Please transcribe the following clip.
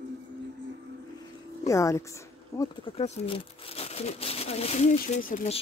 И Алекс. Вот как раз у меня. А, нет, у меня еще есть одна.